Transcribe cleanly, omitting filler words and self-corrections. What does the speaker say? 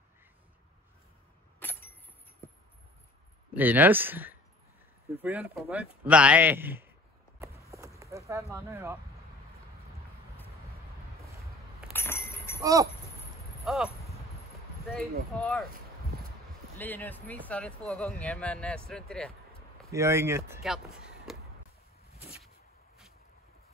Linus? Du får hjälpa mig. Nej. För femman nu då. Oh! Oh! Save par. Linus missade två gånger, men strunt i det. Jag har inget. Katt.